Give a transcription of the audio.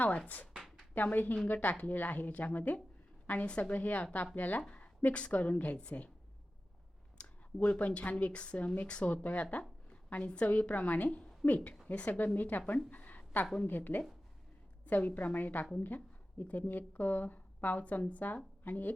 हवाच, त्यामुळे हिंग टाकलेलं आहे याच्यामध्ये. आणि सगळं हे आता आपल्याला मिक्स करून घ्यायचं आहे. गूळ पण छान मिक्स होतो आहे आता. आणि चवीप्रमाणे मीठ, हे सगळं मीठ आपण टाकून घेतले, चवीप्रमाणे टाकून घ्या. इथे मी एक पाव चमचा आणि एक